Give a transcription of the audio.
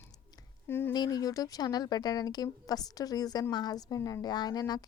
నేను YouTube channel పెట్టడానికి first reason మా హస్బెండ్ అండి. ఆయన నాకు.